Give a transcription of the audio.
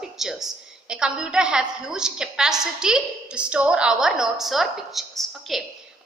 Pictures. A computer have huge capacity to store our notes or pictures. Okay.